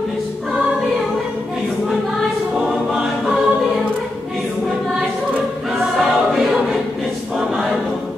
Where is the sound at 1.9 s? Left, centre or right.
Centre.